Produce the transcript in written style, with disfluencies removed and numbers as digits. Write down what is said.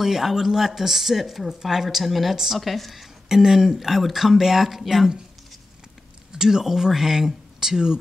I would let this sit for 5 or 10 minutes. Okay. And then I would come back and do the overhang to